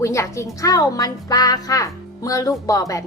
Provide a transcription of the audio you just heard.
วินอยากกินข้าวมันปลาค่ะ เมื่อลูกบอกแบบ